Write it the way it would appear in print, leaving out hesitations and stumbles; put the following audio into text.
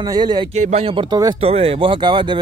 Nayeli, aquí hay baño por todo esto, ve. Vos acabas de